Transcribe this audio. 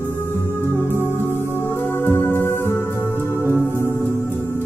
(no speech)